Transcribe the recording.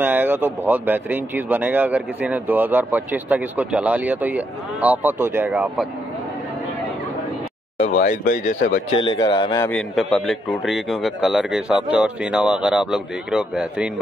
आएगा तो बहुत बेहतरीन चीज़ बनेगा। अगर किसी ने 2025 तक इसको चला लिया तो ये आफत हो जाएगा, आफत। वाहिद भाई जैसे बच्चे लेकर आए हैं, अभी इन पे पब्लिक टूट रही है क्योंकि कलर के हिसाब से और सीना वगैरह आप लोग देख रहे हो बेहतरीन।